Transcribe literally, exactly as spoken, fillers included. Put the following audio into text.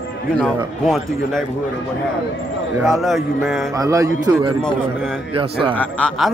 You know, Yeah. going through your neighborhood or what have you. But I love you, man. I love you too, Eddie most, boy. Man. Yes, sir. I, I, I